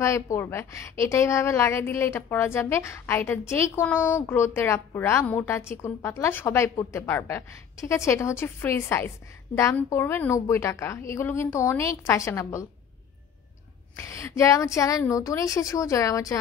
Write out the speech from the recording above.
পরবে, এটা এইভাবে লাগাই দিলে এটা পরা যাবে। আর এটা যে কোনো গ্রোথের আপুরা, মোটা চিকন পাতলা সবাই পরতে পারবে, ঠিক আছে? এটা হচ্ছে ফ্রি সাইজ, দাম পড়বে 90 টাকা। এগুলো কিন্তু অনেক ফ্যাশনেবল। যারা আমার চ্যানেল নতুন এসেছো, যারা আমার